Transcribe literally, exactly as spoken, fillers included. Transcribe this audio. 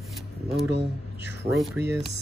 Lodal, Tropius.